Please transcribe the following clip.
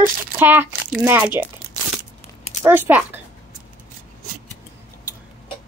First pack magic. First pack.